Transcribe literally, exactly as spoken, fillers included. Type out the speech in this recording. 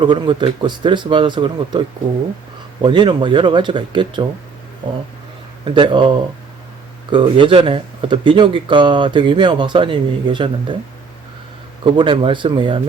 그런 것도 있고 스트레스 받아서 그런 것도 있고 원인은 뭐 여러 가지가 있겠죠. 어 근데 어 그 예전에 어떤 비뇨기과 되게 유명한 박사님이 계셨는데 그분의 말씀에 의하면.